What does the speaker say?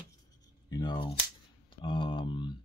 You know.